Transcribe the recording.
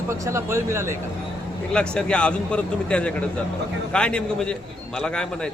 पक्षाला बळ मिळालंय का? एक लक्षात घ्या, अजून परत तुम्ही त्याच्याकडेच जाता. काय नेमकं म्हणजे मला काय म्हणायचं?